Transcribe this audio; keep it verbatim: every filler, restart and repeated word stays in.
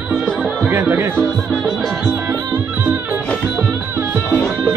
תגן, תגן.